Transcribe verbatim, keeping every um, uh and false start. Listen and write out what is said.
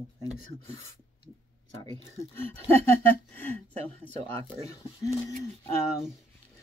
Things. Sorry. So, so awkward. Um,